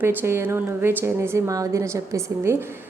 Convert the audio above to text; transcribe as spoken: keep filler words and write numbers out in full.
చేయను, నువ్వే చేయనేసి మా వదిన చెప్పేసింది.